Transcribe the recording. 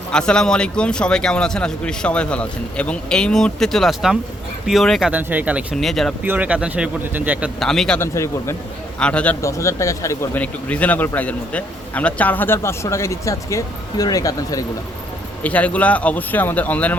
আসসালামু আলাইকুম, সবাই কেমন আছেন? আশা করি সবাই ভালো আছেন। এবং এই মুহূর্তে চলে আসলাম পিওরে কাতান শাড়ি কালেকশন নিয়ে। যারা পিওরে কাতান শাড়ি পরতে চান, যে একটা দামি কাতান শাড়ি পরবেন, 8,000 10,000 টাকা শাড়ি পরবেন একটু রিজনেবল প্রাইসের মধ্যে, আমরা 4,500 টাকায় দিচ্ছি আজকে পিওরের কাতান শাড়িগুলো। এই শাড়িগুলো অবশ্যই আমাদের অনলাইনের।